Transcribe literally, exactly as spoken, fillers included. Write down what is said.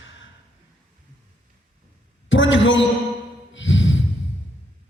Протягом.